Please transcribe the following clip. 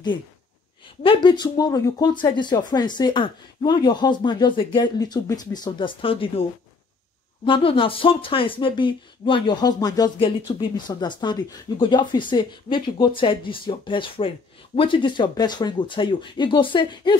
Again. Maybe tomorrow you can't tell this your friend, say, ah, you and your husband just dey get little bit misunderstanding, oh. Now, no, now sometimes maybe you and your husband just get little bit misunderstanding. You go just feel say, make you go tell this your best friend. What this your best friend go tell you? He go say, if